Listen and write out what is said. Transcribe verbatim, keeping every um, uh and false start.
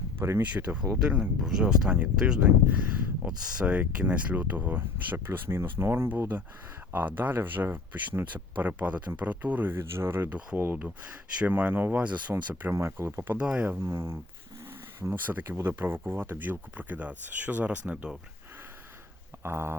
Переміщуйте в холодильник, бо вже останній тиждень, оце кінець лютого, ще плюс-мінус норм буде. А далі вже почнуться перепади температури від жари до холоду. Що я маю на увазі, сонце пряме, коли попадає, ну, воно все-таки буде провокувати бджілку прокидатися, що зараз не добре. А